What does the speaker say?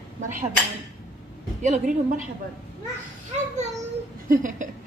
مرحبا، يلا قولي لهم مرحبا. مرحبا.